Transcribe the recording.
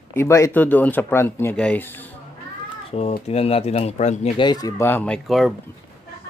Iba ito doon sa front niya, guys. So tingnan natin ang front niya, guys, iba, may curve.